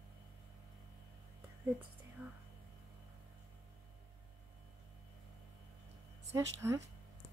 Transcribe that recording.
Da sitzt der. Sehr steif.